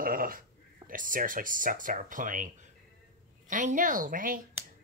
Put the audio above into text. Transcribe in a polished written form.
Ugh, that seriously sucks our playing. I know, right?